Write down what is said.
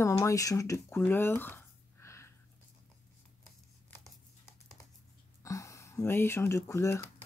Normalement, il change de couleur. Vous voyez, il change de couleur.